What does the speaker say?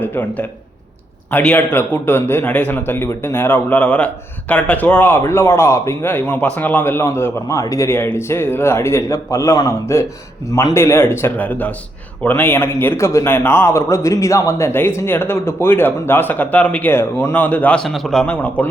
எடுத்துட்டு வந்துட்டார். அடியாட்களை கூட்டு வந்து நடேசனை தள்ளி விட்டு நேராக உள்ளார வர கரெக்டாக சோழா வெளில வாடா அப்படிங்கிற இவன் பசங்கள்லாம் வெளில வந்ததுக்கப்புறமா அடிதடி ஆகிடுச்சு. இதில் அடிதடியில் பல்லவனை வந்து மண்டையிலே அடிச்சிடுறாரு தாஸ். உடனே எனக்கு இங்கே இருக்க நான் அவர் கூட விரும்பி தான் வந்தேன், தயவு செஞ்சு இடத்த விட்டு போயிடு அப்படின்னு தாஸை கத்த ஆரம்பிக்க ஒன்றா வந்து தாஸ் என்ன சொல்கிறாருன்னா, இவனை கொல்ல.